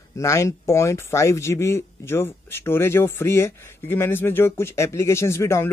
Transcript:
9.5 GB जो storage है वो फ्री है, क्योंकि मैंने इसमें जो कुछ एप्लीकेशंस भी डाउनलोड।